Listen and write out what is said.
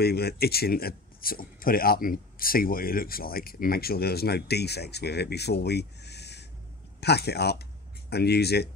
We were itching to sort of put it up and see what it looks like and make sure there was no defects with it before we pack it up and use it.